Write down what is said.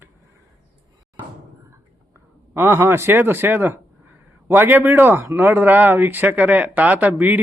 ಹಾಂ ಹಾಂ, ಸೇದು ಸೇದು, ಹೊಗೆ ಬಿಡು. ನೋಡಿದ್ರ ವೀಕ್ಷಕರೇ, ತಾತ ಬೀಡಿ.